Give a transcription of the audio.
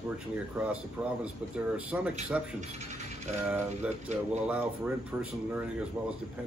Virtually across the province, but there are some exceptions that will allow for in-person learning as well as depending.